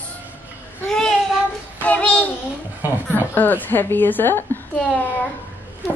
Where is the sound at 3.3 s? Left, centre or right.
Left.